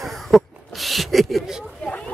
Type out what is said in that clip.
Jeez.